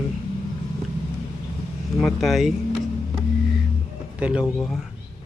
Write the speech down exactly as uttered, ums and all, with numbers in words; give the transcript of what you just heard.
Namatay. Dalawa.